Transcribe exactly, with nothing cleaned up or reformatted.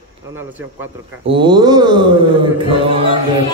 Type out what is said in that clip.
A una loción cuatro K. Uh, con